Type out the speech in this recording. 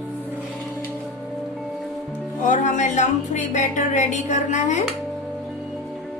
और हमें lump free batter ready करना है।